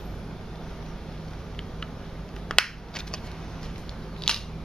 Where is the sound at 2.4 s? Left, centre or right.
Centre.